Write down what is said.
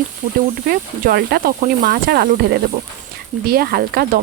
ফুটে উঠবে জলটা তখনই মাছ আর আলু ঢেলে দেবো, দিয়ে হালকা দম।